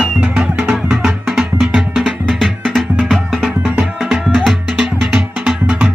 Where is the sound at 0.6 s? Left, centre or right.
Centre.